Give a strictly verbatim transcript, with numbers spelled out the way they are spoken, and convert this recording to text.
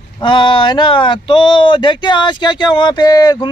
है ना। तो देखते हैं आज क्या क्या वहाँ पे घूमने।